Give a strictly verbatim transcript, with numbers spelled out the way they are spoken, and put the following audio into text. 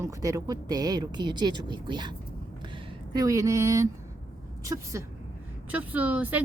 그대로 꽃대 이렇게 유지해주고 있고요. 그리고 얘는 춥스, 춥스.